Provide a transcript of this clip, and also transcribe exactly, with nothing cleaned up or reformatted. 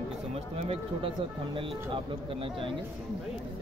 You so much. तो ma'am, एक छोटा सा थंबनेल आप लोग करना चाहेंगे।